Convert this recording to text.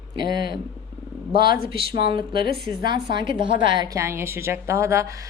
Bazı pişmanlıkları sizden sanki daha da erken yaşayacak, daha da.